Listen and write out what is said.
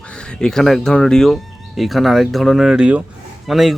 এখানে এক ধরনের রিও, এখানে আরেক ধরনের রিও, মানে।